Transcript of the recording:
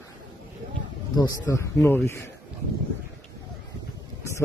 Dosta novih.